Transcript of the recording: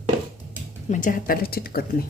म्हणजे हाताला चिटकत नाही.